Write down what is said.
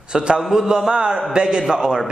So Talmud Lomar, beged va'or.